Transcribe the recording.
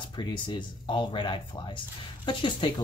Produces all red-eyed flies. Let's just take a